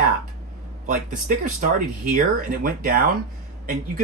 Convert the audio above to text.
Like the sticker started here and it went down, and you could